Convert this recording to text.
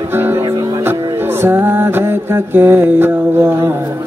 さあ出かけよう。